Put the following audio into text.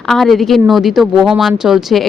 আর এদিকে নদী তো বহমান চলছে।